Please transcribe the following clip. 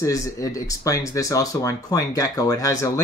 It explains this also on CoinGecko. It has a link.